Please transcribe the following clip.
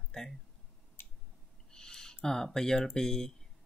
ទៅពយល់ពី។